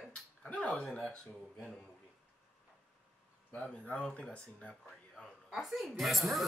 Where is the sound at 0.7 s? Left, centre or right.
Centre.